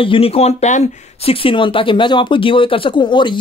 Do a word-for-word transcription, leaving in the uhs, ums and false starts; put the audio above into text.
Unicorn pen six in one, ताकि मैं जो आपको गिव अवे कर सकूं। और।